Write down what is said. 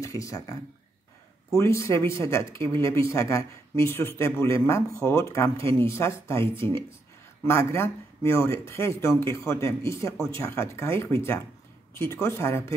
სითხისაგან. გულისრევისა და ტკივილებისაგან მისუსტებულებმა მხოლოდ გამთენიისას დაიძინეს. მაგრამ მეორე დღეს დონ კიხოტემ ისე ყოჩაღად გაიღვიძა, თითქოს არაფერი.